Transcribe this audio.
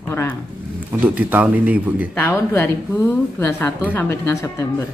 Orang. Untuk di tahun ini, Bu, nggih? Tahun 2021 sampai dengan September.